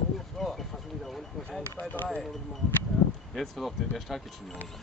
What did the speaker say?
So. 1, 2, 3. Jetzt pass auf, der Start geht schon in die Hose.